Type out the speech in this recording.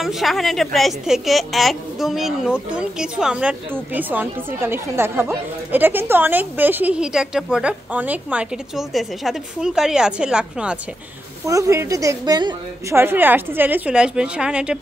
Shahan enterprise থেকে একদমই নতুন কিছু আমরা 2 পিস 1 পিসের কালেকশন দেখাবো। এটা কিন্তু অনেক বেশি হিট একটা প্রোডাক্ট, অনেক মার্কেটে চলতেছে। সাথে ফুলকারি আছে, লাখনো আছে। পুরো ভিডিওটি দেখবেন, সরাসরি আসতে চাইলে চলে আসবেন শাহান।